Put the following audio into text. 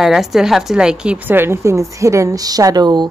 I still have to like keep certain things hidden, shadow.